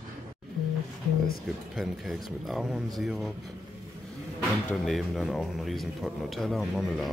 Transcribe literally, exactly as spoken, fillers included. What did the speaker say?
Es gibt Pancakes mit Ahornsirup und daneben dann auch einen riesen Pot Nutella und Marmelade.